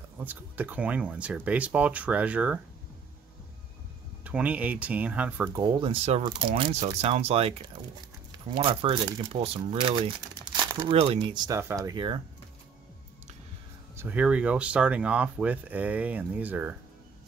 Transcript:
Let's go with the coin ones here. Baseball Treasure 2018, hunt for gold and silver coins. So it sounds like, from what I've heard, that you can pull some really, really neat stuff out of here. So here we go, starting off with a, and these are